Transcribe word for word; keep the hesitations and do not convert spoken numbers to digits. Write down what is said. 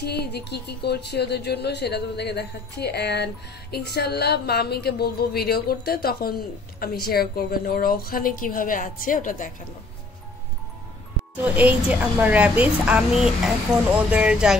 যে কি কি করছি ওদের জন্য সেটা তোমাদেরকে দেখাচ্ছি। অ্যান্ড ইনশাল্লাহ মামিকে বলবো ভিডিও করতে, তখন আমি শেয়ার করবেন ওরা ওখানে কিভাবে আছে ওটা দেখানো। তো এই যে আমার র্যাবিটস, আমি এখন ওদের জায়গা।